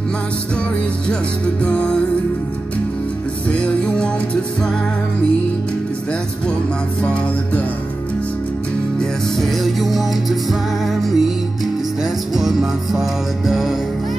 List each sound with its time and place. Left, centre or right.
1.0 s music: centre
3.4 s music: centre
9.0 s music: centre